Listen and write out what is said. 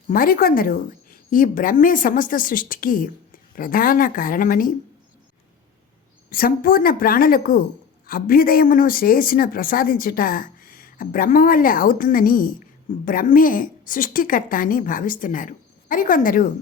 మరికొందరు ఈ బ్రహ్మే సమస్త సృష్టికి ప్రధాన కారణమని, సంపూర్ణ ప్రాణులకు అభ్యుదయమును శ్రేయస్సును ప్రసాదించుట బ్రహ్మ వల్లే అవుతుందని, బ్రహ్మే సృష్టికర్త అని భావిస్తున్నారు. మరికొందరు.